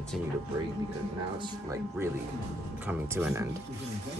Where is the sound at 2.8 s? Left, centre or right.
Centre.